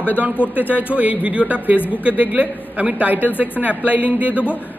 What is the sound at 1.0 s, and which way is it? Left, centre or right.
A man's voice, right.